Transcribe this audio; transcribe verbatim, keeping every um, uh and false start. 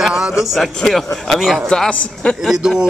Tá aqui, ó, a minha taça. Ele doou.